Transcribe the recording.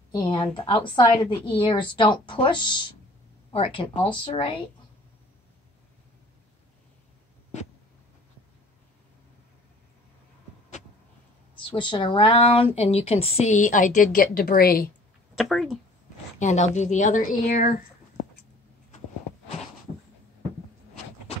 And the outside of the ears, don't push or it can ulcerate. Swish it around, and you can see I did get debris. Debris. And I'll do the other ear.